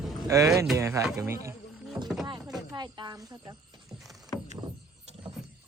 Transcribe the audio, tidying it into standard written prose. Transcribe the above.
เออ นี่ไม้พายก็มี. มีไม้พาย เขาได้พายตามเขาเจ้า.